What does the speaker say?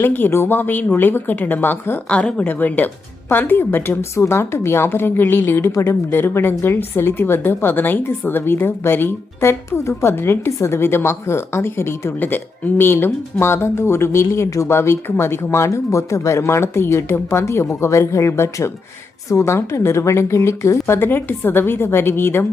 இலங்கை ரூபாவை நுழைவு கட்டணமாக அறவிட வேண்டும். பந்தயம் மற்றும் சூதாட்ட வியாபாரங்களில் ஈடுபடும் நிறுவனங்கள் செலுத்தி வந்த 15% வரி தற்போது 18% அதிகரித்துள்ளது. மேலும் மாதாந்த 1 மில்லியன் ரூபாவிற்கும் அதிகமான மொத்த வருமானத்தை ஈட்டும் பந்தய முகவர்கள் மற்றும் சூதாட்ட நிறுவனங்களுக்கு 18% வரி வீதம்.